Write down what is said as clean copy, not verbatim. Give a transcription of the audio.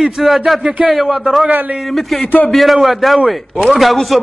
Iibsadaa jaadka Kenya waa daroogaa la yidhi, midka Itoobiyana waa daawe. War warkaa ku soo.